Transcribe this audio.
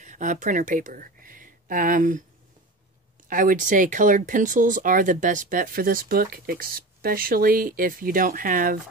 printer paper. I would say colored pencils are the best bet for this book, especially if you don't have